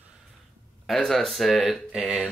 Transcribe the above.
As I said in